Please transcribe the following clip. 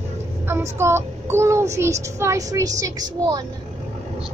And we've got Go North East 5361.